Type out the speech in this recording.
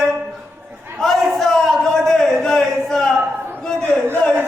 ऐसा गधे जैसा, गधे जैसा.